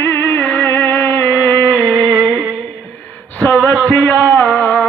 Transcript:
سوتھیا۔